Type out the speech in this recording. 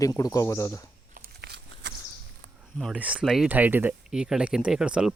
ಕುಡ್ಕೋಬೋದು ಅದು. ನೋಡಿ, slight height ಇದೆ ಈ ಕಡೆಗಿಂತ ಈ ಕಡೆ ಸ್ವಲ್ಪ.